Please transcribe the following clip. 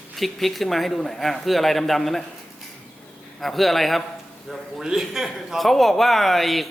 พลิกขึ้นมาให้ดูหน่อยเพื่ออะไรดำๆนั่นน่ะ เพื่ออะไรครับ เพื่อปุ๋ย เขาบอกว่าไอ้